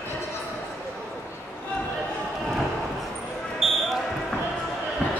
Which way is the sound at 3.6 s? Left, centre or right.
Centre.